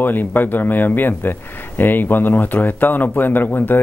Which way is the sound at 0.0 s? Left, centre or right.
Left.